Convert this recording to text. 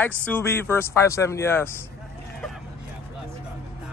Mike Subi versus 570S.